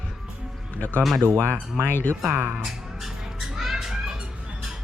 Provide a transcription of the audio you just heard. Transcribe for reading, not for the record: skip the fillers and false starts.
แล้วก็มาดูว่าไหม้หรือเปล่า